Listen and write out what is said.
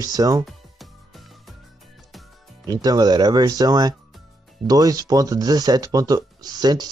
Versão. Então, galera, a versão é 2.17.100.